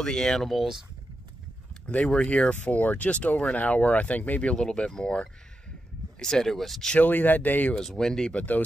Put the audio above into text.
The animals, they were here for just over an hour, I think, maybe a little bit more. They said it was chilly that day, it was windy, but those